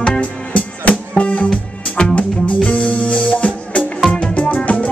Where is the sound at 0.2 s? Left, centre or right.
Left.